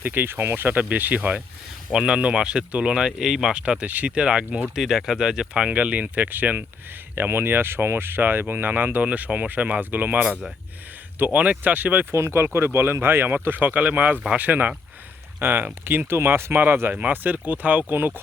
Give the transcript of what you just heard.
থেকে এই সমস্যাটা বেশি হয় অন্যান্য মাসের তুলনায়। এই মাসটাতে শীতের আগ মুহূর্তেই দেখা যায় যে ফাঙ্গাল ইনফেকশন, অ্যামোনিয়ার সমস্যা এবং নানান ধরনের সমস্যায় মাছগুলো মারা যায়। তো অনেক চাষি ভাই ফোন কল করে বলেন, ভাই আমার তো সকালে মাছ ভাসে না, কিন্তু মাছ মারা যায়, মাছের কোথাও কোনো